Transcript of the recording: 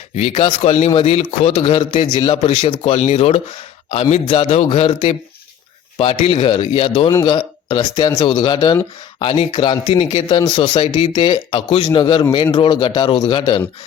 विकास कॉलनीमधील खोतघर ते जिल्हा परिषद कॉलनी रोड, अमित जाधव घर ते पाटील घर या दोन रस्त्यांचं उद्घाटन आणि क्रांतिनिकेतन सोसायटी ते अकुजनगर मेन रोड गटार उद्घाटन.